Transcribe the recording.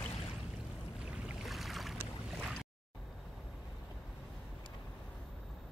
(no speech)